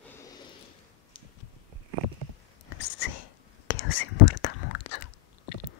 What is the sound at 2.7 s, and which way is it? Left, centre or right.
Whispering, left.